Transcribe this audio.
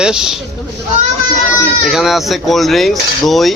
এখানে আছে cold drinks, দই।